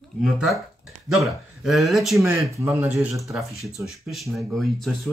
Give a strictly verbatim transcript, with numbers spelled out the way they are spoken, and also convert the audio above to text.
No tak? Dobra, lecimy. Mam nadzieję, że trafi się coś pysznego i coś słodkiego.